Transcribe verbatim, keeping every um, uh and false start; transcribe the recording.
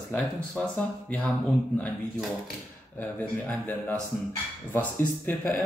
Leitungswasser. Wir haben unten ein Video, äh, werden wir einblenden lassen, was ist P P M.